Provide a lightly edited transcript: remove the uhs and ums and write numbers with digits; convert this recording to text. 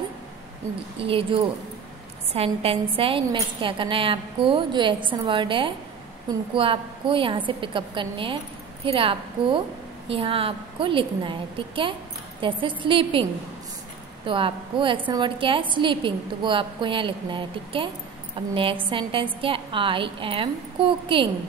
ये जो सेंटेंस है इनमें से क्या करना है आपको, जो एक्शन वर्ड है उनको आपको यहाँ से पिकअप करने हैं, फिर आपको यहाँ आपको लिखना है, ठीक है। जैसे स्लीपिंग, तो आपको एक्शन वर्ड क्या है, स्लीपिंग, तो वो आपको यहाँ लिखना है, ठीक है। अब नेक्स्ट सेंटेंस क्या है, I am cooking.